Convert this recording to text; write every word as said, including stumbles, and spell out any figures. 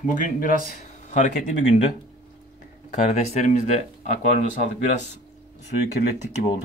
Bugün biraz hareketli bir gündü. Karideslerimizi de akvaryumda saldık. Biraz suyu kirlettik gibi oldu.